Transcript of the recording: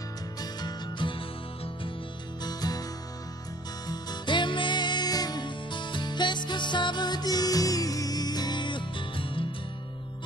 Aimer, qu'est-ce que ça veut dire?